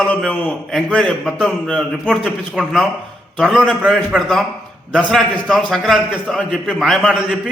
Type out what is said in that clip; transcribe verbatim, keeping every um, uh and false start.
మేము ఎంక్వైరీ మొత్తం రిపోర్ట్ తెప్పించుకుంటున్నాం, త్వరలోనే ప్రవేశపెడతాం, దసరాకి ఇస్తాం, సంక్రాంతికి ఇస్తాం అని చెప్పి మాయమాటలు చెప్పి.